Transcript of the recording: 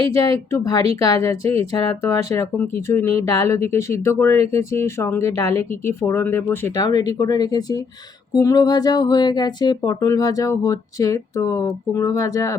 এই যা একটু ভারী কাজ আছে, এছাড়া তো আর সেরকম কিছুই নেই। ডাল ওদিকে সিদ্ধ করে রেখেছি, সঙ্গে ডালে কী কী ফোড়ন দেবো সেটাও রেডি করে রেখেছি। কুমড়ো ভাজাও হয়ে গেছে, পটল ভাজাও হচ্ছে। তো কুমড়ো ভাজা।